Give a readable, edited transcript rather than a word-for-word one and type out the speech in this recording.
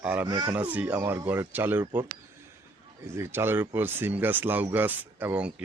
আর আমি এখন আছি আমার ঘরের চালের উপর। এই যে চালের উপর সিম গাছ, লাউ গাছ এবং কি।